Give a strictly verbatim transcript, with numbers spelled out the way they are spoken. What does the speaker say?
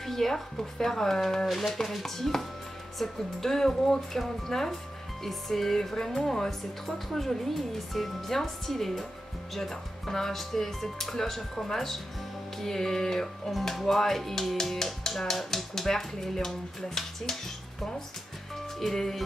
Cuillère pour faire euh, l'apéritif, ça coûte deux euros quarante-neuf et c'est vraiment, euh, c'est trop trop joli et c'est bien stylé, hein. J'adore. On a acheté cette cloche à fromage qui est en bois et la, le couvercle il est en plastique je pense. Il est